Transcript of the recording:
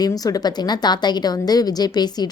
அப்படின்னு சொல்லிட்டு பார்த்தீங்கன்னா தாத்தா கிட்ட வந்து விஜய் பேசிட்டு.